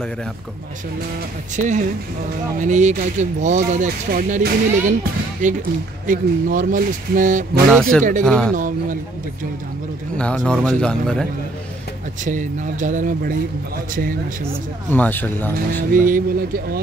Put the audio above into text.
लग रहे हैं आपको? माशाल्लाह अच्छे हैं। और मैंने ये कहा कि बहुत ज़्यादा एक्स्ट्राऑर्डिनरी भी नहीं, लेकिन एक नॉर्मल उसमें मुनासिब कैटेगरी में नॉर्मल जो जानवर होते हैं, नॉर्मल जानवर है, अच्छे नाप ज़्यादा में बड़े अच्छे हैं माशाल्लाह से। माशाल्लाह। मैंने अभी यही बोला कि और।